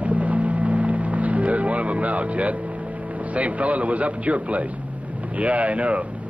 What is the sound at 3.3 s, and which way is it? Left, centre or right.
Speech, right.